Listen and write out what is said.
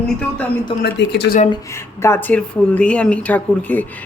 এমনিতেও তো তোমরা দেখেছো যে আমি গাছের ফুল দিয়ে আমি ঠাকুরকে